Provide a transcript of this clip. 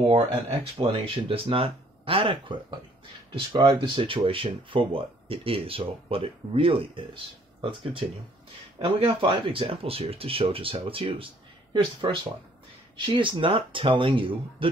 Or an explanation does not adequately describe the situation for what it is or what it really is. Let's continue. And we got 5 examples here to show just how it's used. Here's the first one. She is not telling you the